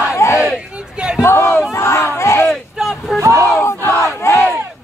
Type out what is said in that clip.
Hate. Homes not hate. Stop. Homes not hate.